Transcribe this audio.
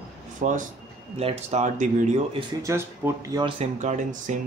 First, let's start the video. If you just put your SIM card in SIM